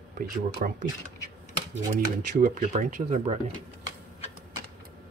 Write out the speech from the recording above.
But you were grumpy. You wouldn't even chew up your branches I brought you.